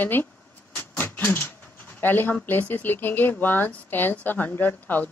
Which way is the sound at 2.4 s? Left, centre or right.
Left.